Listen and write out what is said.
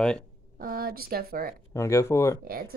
Right? Just go for it. You want to go for it? Yeah, it's